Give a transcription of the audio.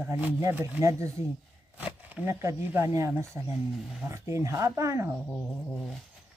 Xelî nebir nedizî. Hineka dîbane meselen wextên habana.